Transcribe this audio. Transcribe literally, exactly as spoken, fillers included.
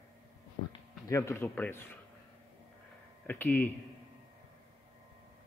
Dentro do preço. Aqui.